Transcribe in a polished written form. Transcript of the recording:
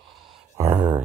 Arr.